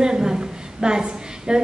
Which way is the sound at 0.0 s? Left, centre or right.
Right.